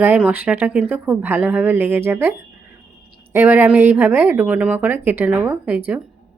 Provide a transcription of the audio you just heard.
গায়ে মশলাটা কিন্তু খুব ভালোভাবে লেগে যাবে। এবারে আমি এইভাবে ডুমো ডুমো করে কেটে নেবো। এই যে।